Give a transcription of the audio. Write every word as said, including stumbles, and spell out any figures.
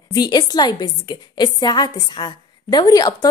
Vs لايبزج الساعة تسعة. دوري أبطال.